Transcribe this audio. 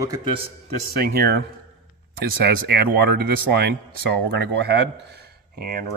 Look at this thing here. It says add water to this line. So we're gonna go ahead and we're